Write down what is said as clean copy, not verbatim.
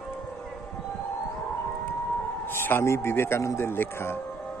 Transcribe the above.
স্বামী বিবেকানন্দের লেখা।